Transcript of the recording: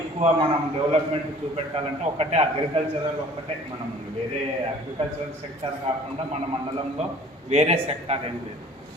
ఎక్కువ మనం డెవలప్మెంట్ చూపెట్టాలంటే ఒకటే అగ్రికల్చరల్ ఒక్కటే. మనం వేరే అగ్రికల్చరల్ సెక్టార్ కాకుండా మన మండలంలో వేరే సెక్టార్ ఏం లేదు.